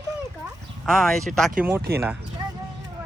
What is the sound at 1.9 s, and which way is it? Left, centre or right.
Speech, right.